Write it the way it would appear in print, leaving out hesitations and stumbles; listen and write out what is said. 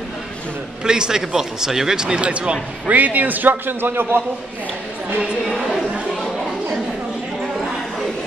Please take a bottle, so you're going to need it later on. Read the instructions on your bottle.